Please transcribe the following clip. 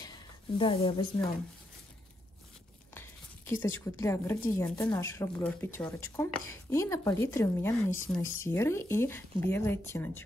Далее возьмем кисточку для градиента, наш Рублев пятерочку. И на палитре у меня нанесены серый и белый оттеночек.